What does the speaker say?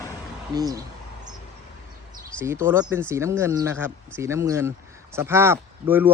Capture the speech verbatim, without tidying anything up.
นี่ สีตัวรถเป็นสีน้ำเงินนะครับ สีน้ำเงิน สภาพโดยรวม